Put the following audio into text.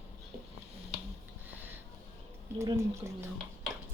ದೂರ ನಿಂತ್ಕೊಂಡು.